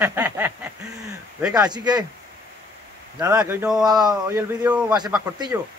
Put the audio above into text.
Venga, así que nada, que hoy el vídeo va a ser más cortillo.